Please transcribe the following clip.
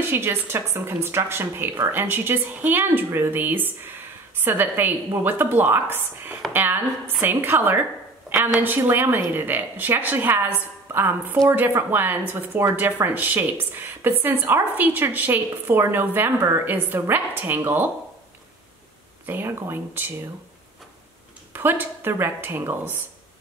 She just took some construction paper and she just hand drew these so that they were with the blocks and same color, and then she laminated it. She actually has four different ones with four different shapes. But since our featured shape for November is the rectangle, they are going to put the rectangles